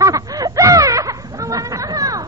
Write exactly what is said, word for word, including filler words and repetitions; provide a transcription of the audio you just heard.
I want to go home.